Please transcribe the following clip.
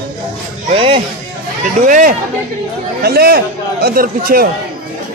ओए डड्डू, हेलो उधर पीछे हो।